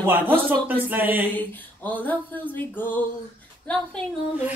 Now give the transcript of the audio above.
One horse open sleigh. All the fields we go, laughing all the